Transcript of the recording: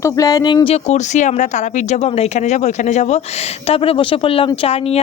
Planning যে করছি আমরা তারাপীঠ যাবো, আমরা এখানে যাব, এখানে যাব। তারপরে বসে পড়লাম চা নিয়ে।